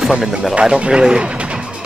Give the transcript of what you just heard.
In the middle. I don't really.